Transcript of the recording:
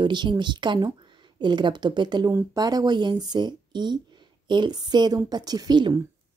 Origen mexicano, el Graptopetalum paraguayense y el Sedum pachyphyllum.